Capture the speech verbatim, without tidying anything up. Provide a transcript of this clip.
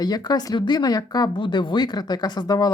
Якась людина, яка буде викрита, яка создавала.